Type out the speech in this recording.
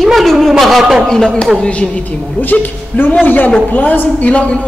Le mot marathon, il a une origine étymologique. Le mot hyaloplasme, il a une